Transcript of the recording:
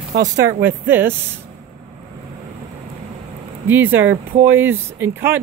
I'll start with this. These are Poise and Cotton.